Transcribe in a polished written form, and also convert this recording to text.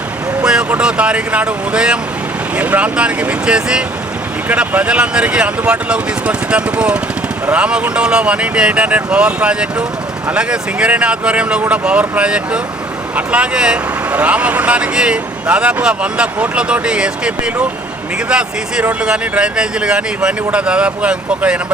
31వ తారీఖు నాడు ఉదయం ఈ ప్రాంతానికి విచ్చేసి ఇక్కడ ప్రజలందరికీ అందుబాటులోకి తీసుకొచ్చేందుకు రామగుండంలో 1 into 800 power project, అలాగే సింగరేణి ఆధ్వర్యంలో కూడా పవర్ ప్రాజెక్టు, అట్లాగే రామగుండానికి దాదాపుగా 100 కోట్లతోటి ఎస్టీపీలు, మిగతా సీసీ రోడ్లు కానీ డ్రైనేజీలు కానీ ఇవన్నీ కూడా దాదాపుగా ఇంకొక 80.